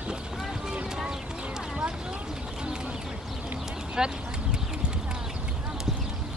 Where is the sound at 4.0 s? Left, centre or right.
Centre.